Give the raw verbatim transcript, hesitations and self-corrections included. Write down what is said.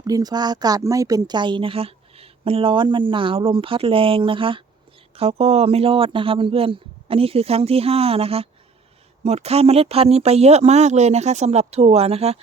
ดินฟ้าอากาศไม่เป็นใจนะคะ มันร้อนมันหนาวลมพัดแรงนะคะ เขาก็ไม่รอดนะคะเพื่อนๆ อันนี้คือครั้งที่ห้านะคะ หมดค่าเมล็ดพันธุ์นี้ไปเยอะมากเลยนะคะสำหรับถั่วนะคะ